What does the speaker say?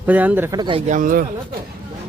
બધા અંદર ખડકાઈ ગયા આમ જો.